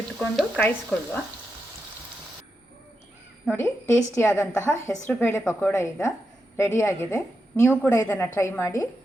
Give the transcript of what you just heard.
ಇಟ್ಕೊಂಡು ಕಾಯಿಸ್ಕೊಳ್ಳುವ. ನೋಡಿ, ಟೇಸ್ಟಿಯಾದಂತಹ ಹೆಸರುಬೇಳೆ ಪಕೋಡ ಈಗ ರೆಡಿಯಾಗಿದೆ. ನೀವು ಕೂಡ ಇದನ್ನು ಟ್ರೈ ಮಾಡಿ.